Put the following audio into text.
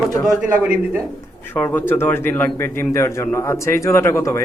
সর্বোচ্চ 10 দিন লাগবে ডিম দিতে। সর্বোচ্চ 10 দিন লাগবে ডিম দেওয়ার জন্য। আচ্ছা, এই জোড়াটা কত ভাই?